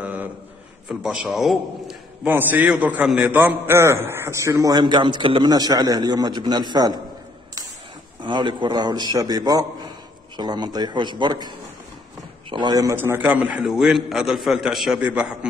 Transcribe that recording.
في ال bâche à eau. Bon، نسيو دركا النظام. الشيء المهم كاع ما تكلمناش عليه اليوم، جبنا الفال هاوليك وراهو للشبيبه، ان شاء الله ما نطيحوش برك، ان شاء الله ياماتنا كامل حلوين. هذا الفال تاع الشبيبة حق.